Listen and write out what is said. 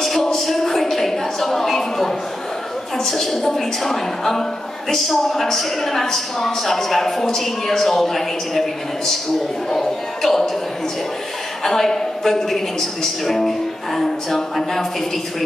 It's gone so quickly, that's unbelievable. I had such a lovely time. This song, I was sitting in a maths class, I was about 14 years old, I hated every minute of school. Oh God, did I hate it. And I wrote the beginnings of this lyric, and I'm now 53.